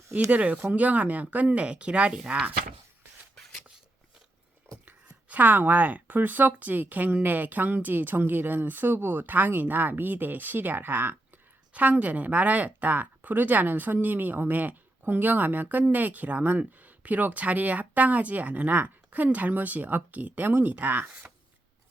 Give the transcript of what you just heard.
이들을 공경하면 끝내 길하리라. 상왈 불속지 객례 경지 종길은 수부 당위나 미대 시랴라. 상전에 말하였다. 부르지 않은 손님이 오매 공경하면 끝내 길함은 비록 자리에 합당하지 않으나 큰 잘못이 없기 때문이다.